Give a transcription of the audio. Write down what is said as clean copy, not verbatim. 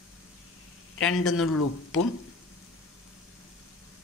2 നുള്ളുപ്പും.